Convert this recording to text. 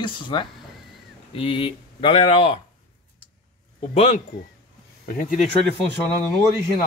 Né? E galera, ó, o banco, a gente deixou ele funcionando no original.